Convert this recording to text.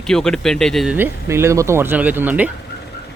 ఒకటి పెయింట్ అయితే ఇది, మిగిలినది మొత్తం ఒరిజినల్గా అయితే ఉందండి.